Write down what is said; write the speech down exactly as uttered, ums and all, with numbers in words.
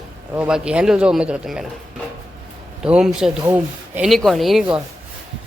હવે બાકી હેન્ડલ જો મિત્રો તમે એનું, ધૂમ છે ધૂમ. એની કોણ, એની કોણ.